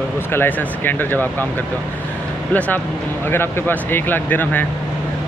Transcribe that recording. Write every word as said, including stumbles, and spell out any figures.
उसका लाइसेंस के अंडर जब आप काम करते हो। प्लस आप अगर आपके पास एक लाख दिरहम है।